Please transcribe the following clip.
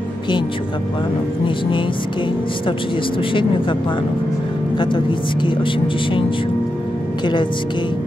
5 kapłanów, gnieźnieńskiej 137 kapłanów, katowickiej 80, kieleckiej